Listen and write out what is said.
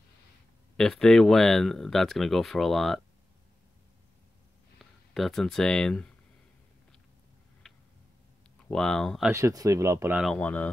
If they win, that's going to go for a lot. That's insane. Wow. I should sleeve it up, but I don't want to.